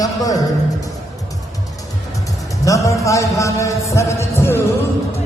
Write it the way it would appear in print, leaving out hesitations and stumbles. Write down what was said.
Number 572.